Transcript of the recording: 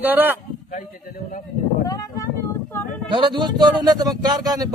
करा. खरंच ऊस तोडू नाही तर मग कारखाने.